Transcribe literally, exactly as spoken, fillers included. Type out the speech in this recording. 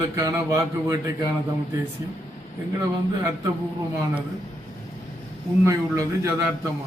வாக்கு வேட்டைக்கான தமிழ் தேசியம் எங்களை வந்து அர்த்தபூர்வமானது, உண்மை உள்ளது, யதார்த்தமானது.